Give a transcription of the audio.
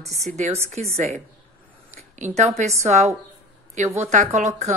Se Deus quiser. Então, pessoal, eu vou estar colocando.